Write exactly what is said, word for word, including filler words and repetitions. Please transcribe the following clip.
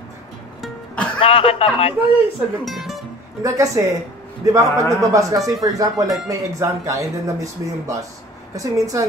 Nakakatamad. Hindi yung sagot ko. Hindi kasi, di ba kapag Ah. nagbabus ka, say for example, like may exam ka and then na-miss mo yung bus. Kasi minsan,